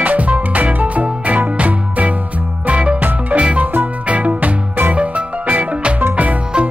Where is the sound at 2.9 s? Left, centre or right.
Right.